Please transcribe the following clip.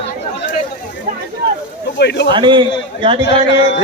आणि या ठिकाणी.